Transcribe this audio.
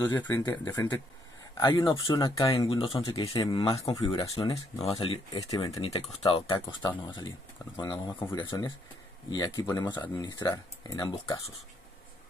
De frente. Hay una opción acá en Windows 11 que dice más configuraciones. Nos va a salir este ventanita al costado. Acá al costado nos va a salir cuando pongamos más configuraciones. Y aquí ponemos administrar en ambos casos.